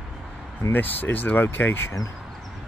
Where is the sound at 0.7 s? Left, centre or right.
Left.